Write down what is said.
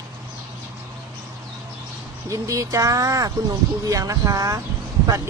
ยินดีจ้า คุณหนุ่มภูเวียงนะคะสวัสดี